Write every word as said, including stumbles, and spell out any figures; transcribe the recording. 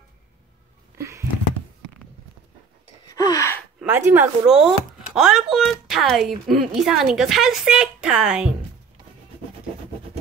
하, 마지막으로 얼굴 타임. 음, 이상하니까 살색 타임.